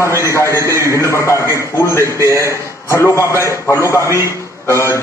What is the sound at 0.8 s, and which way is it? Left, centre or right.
A man's voice, left.